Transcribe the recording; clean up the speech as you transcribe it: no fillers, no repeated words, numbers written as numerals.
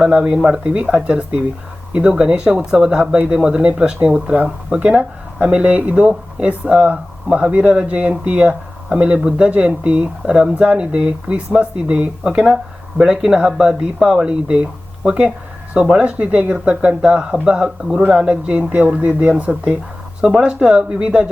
ನಾವೇನು ಮಾಡ್ತೀವಿ? ಆಚರಿಸ್ತೀವಿ. ಇದು ಗಣೇಶ ಉತ್ಸವದ ಹಬ್ಬ ಇದೆ, ಮೊದಲನೇ ಪ್ರಶ್ನೆ ಉತ್ತರ, ಓಕೆನಾ? ಆಮೇಲೆ ಇದು ಮಹಾವೀರರ ಜಯಂತಿಯ, ಆಮೇಲೆ ಬುದ್ಧ ಜಯಂತಿ, ರಂಜಾನ್ ಇದೆ, ಕ್ರಿಸ್ಮಸ್ ಇದೆ, ಓಕೆನಾ? ಬೆಳಕಿನ ಹಬ್ಬ ದೀಪಾವಳಿ ಇದೆ. ಓಕೆ, ಸೊ ಬಹಳಷ್ಟು ರೀತಿಯಾಗಿರ್ತಕ್ಕಂಥ ಹಬ್ಬ, ಗುರು ನಾನಕ್ ಜಯಂತಿ ಅವ್ರದ್ದು ಇದೆ ಅನಿಸುತ್ತೆ. ಸೊ ಬಹಳಷ್ಟು ವಿವಿಧ.